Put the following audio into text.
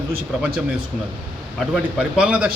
చూసి ప్రపంచం నేర్చుకున్నది. అటువంటి పరిపాలన.